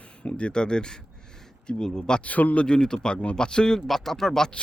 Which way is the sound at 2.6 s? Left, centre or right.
Centre.